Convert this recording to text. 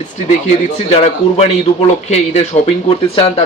দেখিয়ে দিচ্ছি, যারা কুরবানি ঈদ উপলক্ষে ঈদের শপিং করতে চান।